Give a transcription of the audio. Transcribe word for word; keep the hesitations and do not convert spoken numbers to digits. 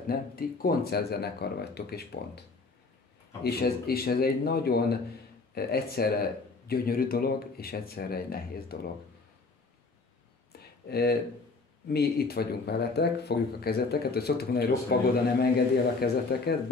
Nem, ti koncertzenekar vagytok, és pont. És ez, és ez egy nagyon egyszerre gyönyörű dolog, és egyszerre egy nehéz dolog. Mi itt vagyunk veletek, fogjuk a kezeteket, hogy szoktuk mondani, hogy Rockpagoda nem engedi el a kezeteket.